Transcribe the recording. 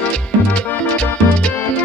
(no speech)